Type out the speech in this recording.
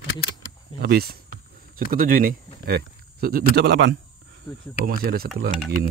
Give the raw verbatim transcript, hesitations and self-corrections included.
Habis. Habis. Shoot ketujuh ini. Eh, tujuh apa delapan? Tujuh. Oh, masih ada satu lagi nih.